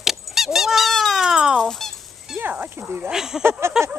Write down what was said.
Wow. Yeah, I can do that.